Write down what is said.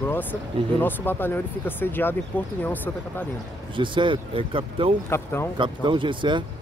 Grossa. E o nosso batalhão ele fica sediado em Porto União, Santa Catarina. Gessé é capitão? Capitão. Capitão Gessé.